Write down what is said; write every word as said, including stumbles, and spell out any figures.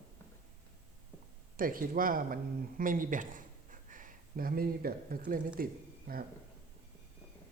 แต่คิดว่ามันไม่มีแบต นะไม่มีแบตมันก็เลยไม่ติดนะครับ